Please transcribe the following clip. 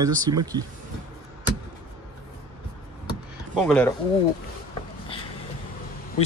Mais acima aqui. Bom, galera, o